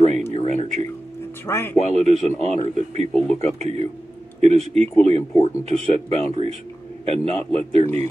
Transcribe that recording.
Drain your energy. That's right. While it is an honor that people look up to you, it is equally important to set boundaries and not let their needs.